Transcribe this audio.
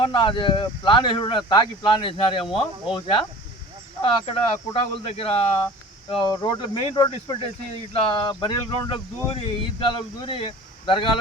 అది ప్లాన్ వేసి తాకి ప్లాన్ వేసినారేమో బహుశా. అక్కడ కుటాగుళ్ల దగ్గర రోడ్లు మెయిన్ రోడ్డు ఇసిపెట్టేసి ఇట్లా బరియల్ గ్రౌండ్లోకి దూరి ఈద్గాలోకి దూరి దర్గాలో.